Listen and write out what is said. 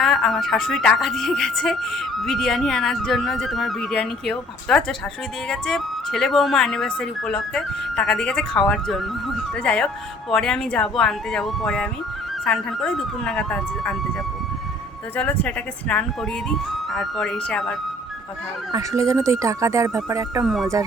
আমার শাশুড়ি টাকা দিয়ে গেছে বিরিয়ানি আনার জন্য, যে তোমার বিরিয়ানি খেয়েও ভাবতে পারছো, শাশুড়ি দিয়ে গেছে ছেলে বৌমা অ্যানিভার্সারি উপলক্ষে টাকা দিয়ে গেছে খাওয়ার জন্য। তো যাই হোক, পরে আমি যাব, আনতে যাব, পরে আমি স্নান টান করে দুপুর নাগাদ আনতে যাব। তো চলো ছেলেটাকে স্নান করিয়ে দিই, তারপর এসে আবার কথা হবে। আসলে জানো তো, এই টাকা দেওয়ার ব্যাপারে একটা মজার।